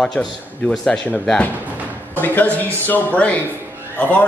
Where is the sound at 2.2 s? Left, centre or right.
Left.